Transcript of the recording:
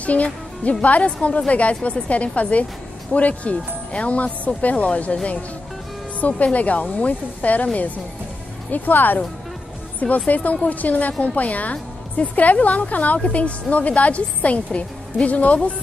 De várias compras legais que vocês querem fazer por aqui. É uma super loja, gente. Super legal, muito fera mesmo. E claro, se vocês estão curtindo me acompanhar, se inscreve lá no canal que tem novidades sempre. Vídeo novo.